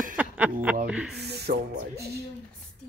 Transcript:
Loved it so much.